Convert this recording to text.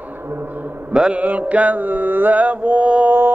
بل كذبوا.